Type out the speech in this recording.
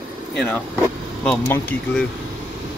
You know, little monkey glue.